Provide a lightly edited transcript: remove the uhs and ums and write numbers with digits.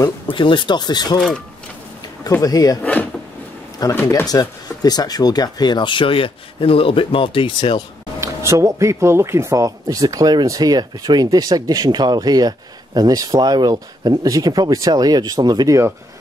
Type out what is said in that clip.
We can lift off this whole cover here and I can get to this actual gap here, and I'll show you in a little bit more detail. So what people are looking for is the clearance here between this ignition coil here and this flywheel, and as you can probably tell here just on the video,